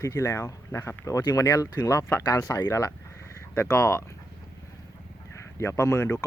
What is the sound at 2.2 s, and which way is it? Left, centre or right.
Speech, left.